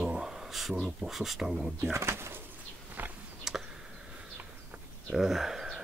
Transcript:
Svojho pozostavného dňa.